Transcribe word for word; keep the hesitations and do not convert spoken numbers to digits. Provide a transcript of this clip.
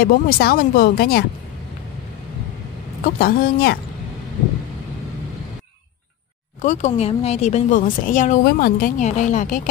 bốn mươi sáu bên vườn cả nhà. Cúc thọ hương nha. Cuối cùng ngày hôm nay thì bên vườn sẽ giao lưu với mình cả nhà. Đây là cái cây.